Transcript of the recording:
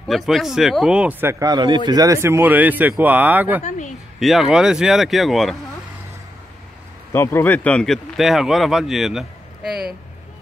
Depois que secou, secaram ali, fizeram esse muro aí, secou a água. Exatamente. E agora eles vieram aqui agora. Estão aproveitando, porque terra agora vale dinheiro, né? É.